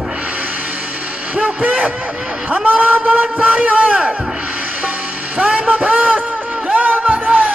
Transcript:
क्योंकि हमारा आंदोलन जारी है। जय मधेश, जय मधेश।